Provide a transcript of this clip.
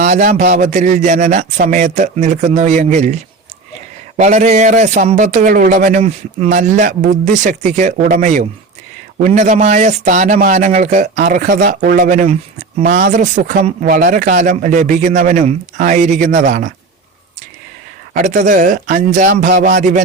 നാലാം ഭാവത്തിൽ ജനന സമയത്ത് നിൽക്കുന്നു എങ്കിൽ വളരെയേറെ സമ്പത്തുകൾ ഉള്ളവനും നല്ല ബുദ്ധിശക്തിക്ക് ഉടമയും ഉന്നതമായ സ്ഥാനമാനങ്ങൾക്ക് അർഹത ഉള്ളവനും മാതൃസുഖം വളരെ കാലം ലഭിക്കുന്നവനും ആയിരിക്കുന്നതാണ്. അടുത്തത് അഞ്ചാം ഭാവാധിപൻ.